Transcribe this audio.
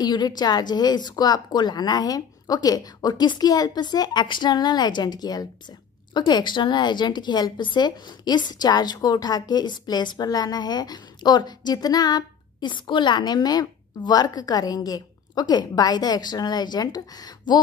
Unit charge है इसको आपको लाना है। ओके, और किसकी हेल्प से? एक्सटर्नल एजेंट की हेल्प से। Okay, external agent की हेल्प से इस चार्ज को उठा के इस प्लेस पर लाना है और जितना आप इसको लाने में वर्क करेंगे, okay, by the external agent, वो।